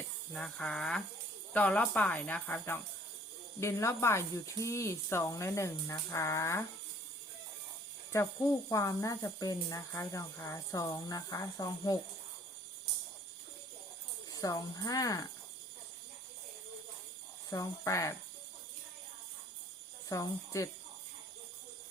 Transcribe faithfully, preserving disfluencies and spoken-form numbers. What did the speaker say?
นะคะ ต่อรอบบ่ายนะคะต้อง เด่นรอบบ่ายอยู่ที่สองและหนึ่งนะคะ จับคู่ความน่าจะเป็นนะคะพี่น้องคะสองนะคะสองหก สองห้า สองแปด สองเจ็ด